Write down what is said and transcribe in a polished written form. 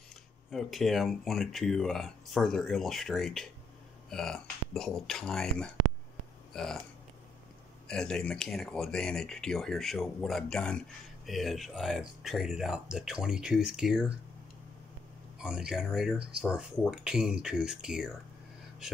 Okay, I wanted to further illustrate the whole time as a mechanical advantage deal here. So what I've done is I've traded out the 20 tooth gear on the generator for a 14 tooth gear.